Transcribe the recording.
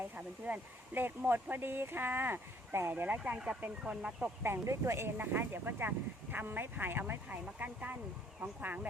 ค่ะเพื่อนๆเหล็กหมดพอดีค่ะ แต่เดี๋ยวละจังจะเป็นคนมาตกแต่งด้วยตัวเองนะคะ เดี๋ยวก็จะทำไม้ไผ่เอาไม้ไผ่มากั้นๆของขวาง